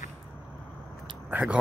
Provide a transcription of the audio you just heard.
I go.